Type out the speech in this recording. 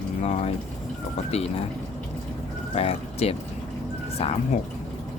นอยปกตินะ 8736